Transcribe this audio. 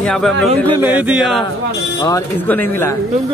यहाँ पे हम लोग हमको नहीं दिया और इसको नहीं मिला।